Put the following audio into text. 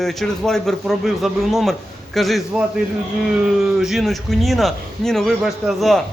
Через Viber пробив, забив номер. Кажи, звати жіночку Ніна. Ніно, вибачте за.